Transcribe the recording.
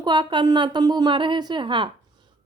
આકારના તંબુમાં રહે છે? હા.